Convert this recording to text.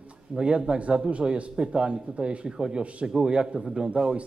No jednak za dużo jest pytań tutaj, jeśli chodzi o szczegóły, jak to wyglądało i